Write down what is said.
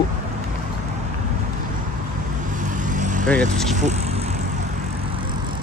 Là, il a tout ce qu'il faut.